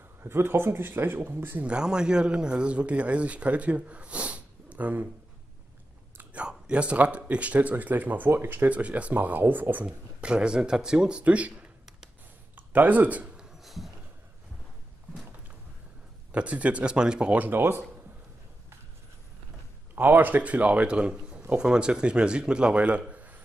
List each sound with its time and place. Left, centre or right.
0.2 s speech: right
1.7 s speech: centre
6.3 s speech: centre; by 8.6 s right
8.6 s speech: right
9.8 s speech: centre
12.5 s speech: right
13.4 s a sound: centre
16.3 s speech: right
17.4 s speech: right
20.0 s speech: right